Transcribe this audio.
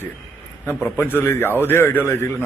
ನಮ್ಮ ಪ್ರಪಂಚದಲ್ಲಿ ಯಾವುದೇ ಐಡಿಯಾಲಜಿ.